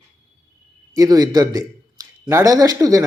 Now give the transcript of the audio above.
ಇದು ಇದ್ದದ್ದೇ. ನಡೆದಷ್ಟು ದಿನ.